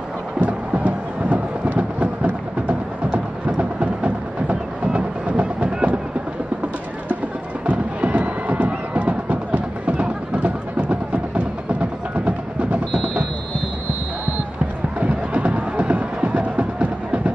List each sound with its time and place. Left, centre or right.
0.4 s a sound: right
3.1 s music: right
7.6 s music: right
15.0 s music: right